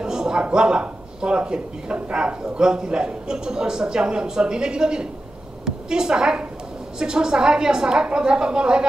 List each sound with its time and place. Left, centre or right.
0.0 s a man's voice: centre